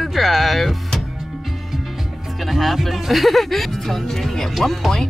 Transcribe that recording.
Drive. It's gonna happen. I was telling Jenny at one point.